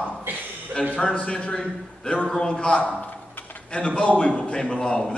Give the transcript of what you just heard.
At the turn of the century, they were growing cotton. And the boll weevil came along.